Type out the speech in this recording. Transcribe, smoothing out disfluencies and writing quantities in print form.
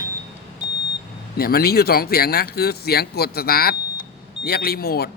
เนี่ยมันมีอยู่สองเสียงนะ คือเสียงกดสตาร์ท เรียกรีโมท